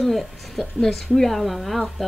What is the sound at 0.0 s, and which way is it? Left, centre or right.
A woman's voice, centre.